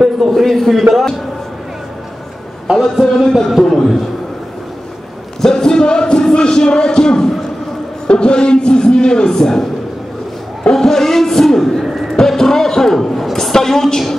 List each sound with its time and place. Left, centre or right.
0.3 s a man's voice: centre
2.7 s a man's voice: centre
5.4 s music: centre
10.7 s a sound: centre